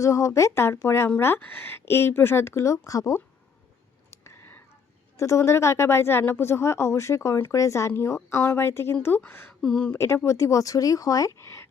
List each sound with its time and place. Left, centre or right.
0.0 s speech: left
4.1 s whispering: left
5.1 s a woman's voice: left
9.6 s speech: centre
9.9 s speech: left